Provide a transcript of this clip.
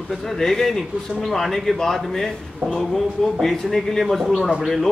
कचरा रहेगा ही नहीं। कुछ समय में आने के बाद में लोगों को बेचने के लिए मजबूर होना पड़ेगा।